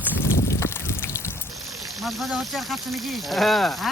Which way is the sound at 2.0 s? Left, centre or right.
Centre.